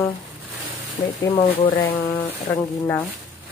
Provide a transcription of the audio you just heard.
Mbak Ti mau goreng rengginang.